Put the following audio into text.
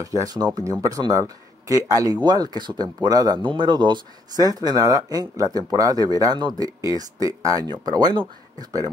Ya es una opinión personal, que al igual que su temporada número 2, sea estrenada en la temporada de verano de este año. Pero bueno, esperemos.